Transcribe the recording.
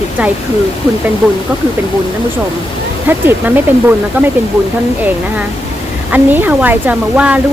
จิตใจคือคุณเป็นบุญก็คือเป็นบุญท่านผู้ชม ถ้าจิตมันไม่เป็นบุญมันก็ไม่เป็นบุญเท่านั้นเองนะคะ อันนี้ฮาวายจะมาว่า